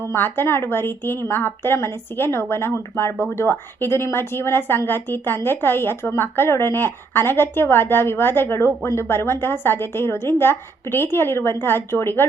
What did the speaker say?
ಮಾತನಾಡುವ ರೀತಿ ನಿಮ್ಮ ಆಪ್ತರ ಮನಸ್ಸಿಗೆ ನೋವನ್ನು ಉಂಟು ಮಾಡಬಹುದು. ಇದು ನಿಮ್ಮ ಜೀವನ ಸಂಗಾತಿ, ತಂದೆ ತಾಯಿ ಅಥವಾ ಮಕ್ಕಳೊಡನೆ ಅನಗತ್ಯವಾದ ವಿವಾದಗಳು ಒಂದು ಬರುವಂತಹ ಸಾಧ್ಯತೆ ಇರೋದ್ರಿಂದ ಪ್ರೀತಿಯಲ್ಲಿರುವಂತಹ ಜೋಡಿಗಳು.